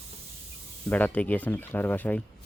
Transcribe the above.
বেড়াতে গিয়েছেন খালার বাসায়।